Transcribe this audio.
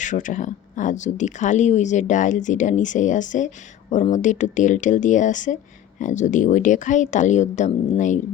টাকা। আর যদি খালি ওই যে ডাল যেটা নিচেই আছে ওর মধ্যে একটু তেল টেল দিয়ে আছে, হ্যাঁ, যদি ওইটা খাই তাহলে ওর দাম নাই।